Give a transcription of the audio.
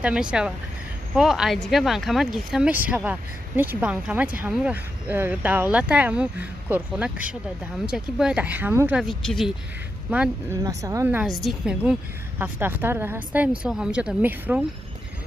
Мешава. Ҳо, ай дига банкомат гирифта мешава, не ки банкомати ҳамура давлата, ҳамун корхона кушода да ҳамунҷа, ки бояд ай ҳамун рави гирӣ. Ман масалан наздик мегум, ҳафтахтар да ҳастай, мисол, ҳамунҷа да мефуром.